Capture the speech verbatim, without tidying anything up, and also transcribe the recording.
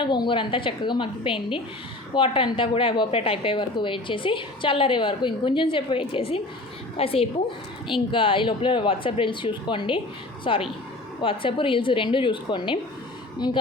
గోంగూర అంతా చక్కగా మగ్గిపోయింది. వాటర్ అంతా కూడా ఎవాపరేట్ అయిపోయే వరకు వెయిట్ చేసి, చల్లరే వరకు ఇంకొంచెం సేపు వెయిట్ చేసి, కాసేపు ఇంకా ఈ లోపల వాట్సాప్ రీల్స్ చూసుకోండి. Sorry, WhatsApp reels రెండు చూసుకోండి. ఇంకా.